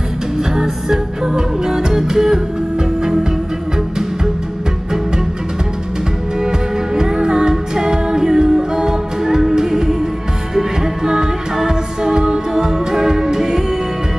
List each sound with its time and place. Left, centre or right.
0.4 s music: centre
7.0 s music: right